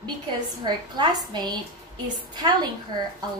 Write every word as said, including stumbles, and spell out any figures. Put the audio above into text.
Because her classmate is telling her a